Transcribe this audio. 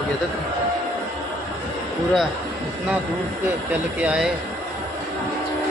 ये देखो पूरा इतना दूर से चल के आए।